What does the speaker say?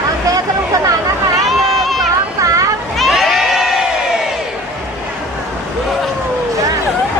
โอเคสนุกสนานนะคะ1 2 3